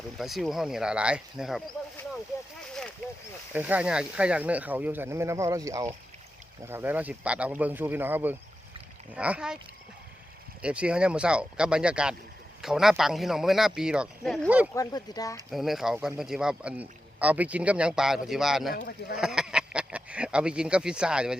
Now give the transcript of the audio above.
เป็นปลาซิวเฮานี่หลายๆนะครับ เบิ่งพี่น้องเชื่อข้างยากเลยค่ะ เออข้ายากข้ายากเนื้อเขาอยู่สั่นนี่แม่น้ำพ่อเราสิเอานะครับแล้วเราสิปัดเอามาเบิ่งสู่พี่น้องเฮาเบิ่งอ่ะ FC เฮายามมื้อเช้ากับบรรยากาศเขาหน้าปังพี่น้องบ่แม่นหน้าปีดอก เนี่ยเขาก่อนเพิ่นสิด่า เออเนื้อเขาก่อนเพิ่นสิว่าอันเอาไปกินกับหยังปลาเพิ่นสิว่านะ หยังเพิ่นสิว่า เอาไปกินกับพิซซ่า